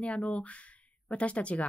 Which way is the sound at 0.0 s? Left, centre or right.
Left.